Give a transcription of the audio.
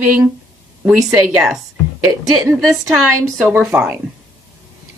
We say yes. It didn't this time, so we're fine.